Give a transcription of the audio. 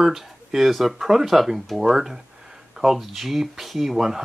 Is a prototyping board called GP100.